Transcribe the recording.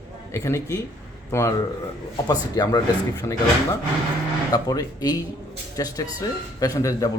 এখানে কি তোমার অপাসিটি, আমরা ডেসক্রিপশনে গেলাম না। তারপরে এই chest X ray পেশেন্টের।